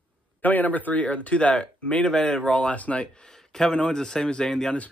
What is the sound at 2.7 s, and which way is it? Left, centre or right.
Speech, left.